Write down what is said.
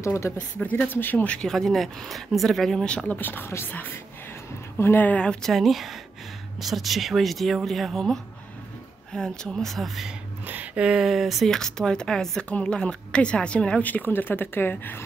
ندورو دابا السبرديلات ماشي مشكل، غادي نزرب عليهم ان شاء الله باش نخرج صافي. وهنا عاوتاني نشرت شي حوايج ديالي، ها هما، ها نتوما صافي. سيقت الطواليت أعزكم الله، نقيتها عرفتي ما نعاودش لكم، درت هذاك.